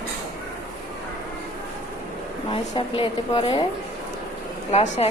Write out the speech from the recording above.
মাইশা প্লেতে পড়ে, ক্লাস।